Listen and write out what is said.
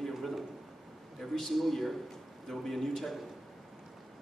Rhythm. Every single year, there will be a new tech.